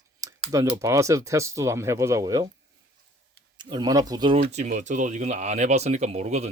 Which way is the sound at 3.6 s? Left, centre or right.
Centre.